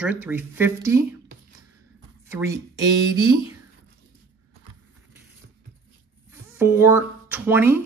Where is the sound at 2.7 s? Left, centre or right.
Right.